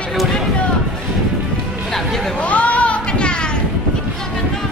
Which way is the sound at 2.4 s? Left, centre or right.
Left.